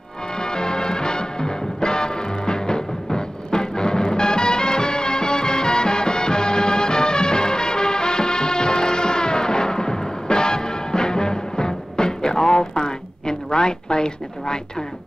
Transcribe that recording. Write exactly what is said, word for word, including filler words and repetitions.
They're all fine, in the right place and at the right time.